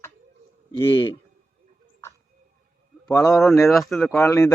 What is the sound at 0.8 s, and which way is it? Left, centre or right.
Speech, left.